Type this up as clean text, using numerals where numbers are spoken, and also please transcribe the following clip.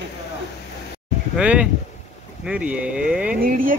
ए, नुरिये। नुरिये।